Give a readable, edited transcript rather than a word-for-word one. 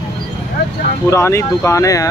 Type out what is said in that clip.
पुरानी दुकानें हैं।